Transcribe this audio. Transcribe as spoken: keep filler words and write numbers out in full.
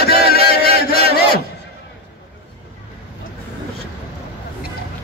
Mücadeleye devam.